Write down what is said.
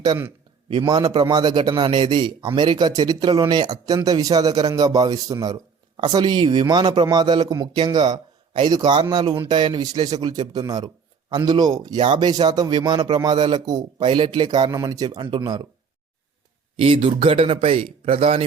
విమాన ప్రమాద ఘటన అనేది అమెరికా చరిత్రలోనే అత్యంత విషాదకరంగా భావిస్తున్నారు. అసలు ఈ విమాన ప్రమాదాలకు ముఖ్యంగా 5 కారణాలు ఉంటాయని విశ్లేషకులు చెబుతున్నారు. అందులో 50% విమాన ప్రమాదాలకు పైలట్లే కారణమని అంటున్నారు. ఈ దుర్ఘటనపై ప్రధాని